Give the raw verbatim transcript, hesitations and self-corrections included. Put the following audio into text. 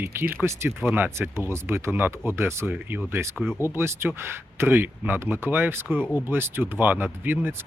Кількості: дванадцять було збито над Одесою і Одеською областю, три над Миколаївською областю, два над Вінницькою.